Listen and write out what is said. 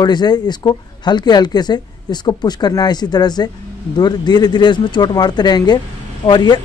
से इसको हल्के हल्के से इसको पुश करना है। इसी तरह से धीरे धीरे इसमें चोट मारते रहेंगे और ये।